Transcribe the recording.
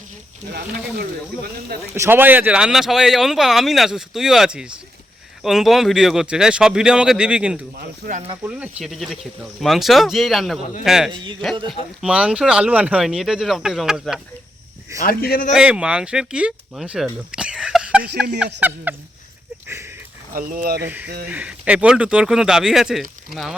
সবাই আছে, রান্না সবাই আছে। অনুপম আমি না, তুইও আছিস। অনুপমা ভিডিও করছে। এই সব ভিডিও আমাকে দিবি কিন্তু। মাংস রান্না করলে না চেটে চেটে খেতে হবে। মাংস যেই রান্না করবে। হ্যাঁ। মাংসের আলু আনা হয়নি, এটা হচ্ছে সবথেকে সমস্যা। আর কি জানো? এই মাংসের কি? মাংসের আলু। আলু আর হচ্ছে। এই পল্টু, তোর কোনো দাবি আছে? না।